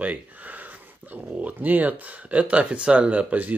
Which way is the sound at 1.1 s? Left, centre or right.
Right.